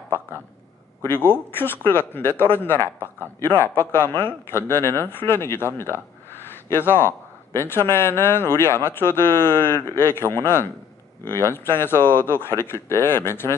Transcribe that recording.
압박감, 그리고 큐스쿨 같은 데 떨어진다는 압박감, 이런 압박감을 견뎌내는 훈련이기도 합니다. 그래서 맨 처음에는 우리 아마추어들의 경우는 연습장에서도 가르칠 때 맨 처음에